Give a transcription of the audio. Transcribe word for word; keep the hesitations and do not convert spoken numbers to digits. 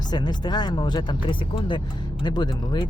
Все, не встигаємо, вже там три секунди, не будемо.